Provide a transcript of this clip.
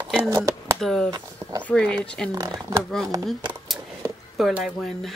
In the fridge in the room for like when